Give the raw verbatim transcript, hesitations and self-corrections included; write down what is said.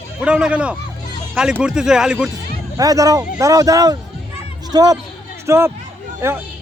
উঠাও না কেন? খালি ঘুরতেছে, খালি ঘুরতেছে। হ্যাঁ, দাঁড়াও দাঁড়াও দাঁড়াও, স্টপ স্টপ।